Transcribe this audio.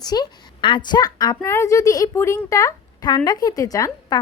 আচ্ছা, আপনারা যদি এই পুডিংটা ঠান্ডা খেতে চান।